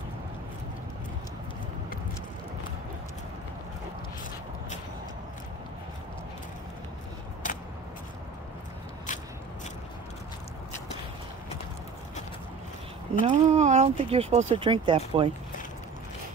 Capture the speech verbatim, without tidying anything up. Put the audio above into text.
No, I don't think you're supposed to drink that, boy.